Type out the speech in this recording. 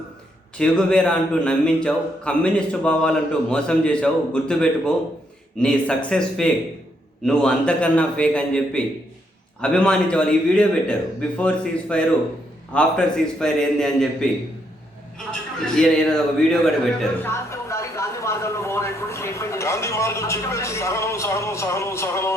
చెగువేరా అంటూ నమ్మించావు, కమ్యూనిస్టు భావాలంటూ మోసం చేశావు, గుర్తుపెట్టుకో, నీ సక్సెస్ ఫేక్, నువ్వు అంతకన్నా ఫేక్ అని చెప్పి అభిమానించే వాళ్ళు ఈ వీడియో పెట్టారు. Before ceasefire, after ceasefire ఏంది అని చెప్పి ఈయన ఒక వీడియో కూడా పెట్టారు. శాంతి ఉండాలి, గాంధీ మార్గంలో పోవాలనేటువంటి స్టేట్మెంట్. గాంధీ మార్గం చెప్పేసి సహనం, సహనం, సహనం, సహనం.